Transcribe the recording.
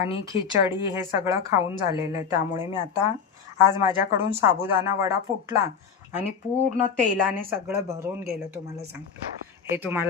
आणि खिचडी हे सगळं खाऊन झालेलं आहे. त्यामुळे मी आता आज माझ्याकडून साबुदाणा वडा फुटला आणि पूर्ण तेलाने सगळं भरून गेलं. तुम्हाला सांगतो, हे तुम्हाला.